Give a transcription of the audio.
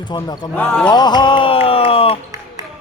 좋았네, 아깝네. 와하.